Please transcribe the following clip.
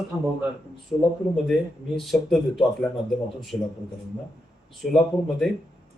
थांबवणार? सोलापूरमध्ये मी शब्द देतो आपल्या माध्यमातून सोलापूरकरांना, सोलापूरमध्ये.